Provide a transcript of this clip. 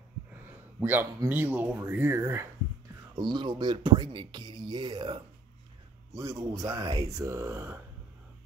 We got Mila over here. A little bit pregnant kitty, yeah. Look at those eyes.